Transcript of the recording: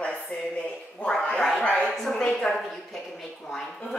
Place to make wine. Right. So they go to the U-Pick and make wine.